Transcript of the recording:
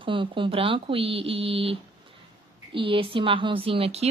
Com branco e esse marronzinho aqui,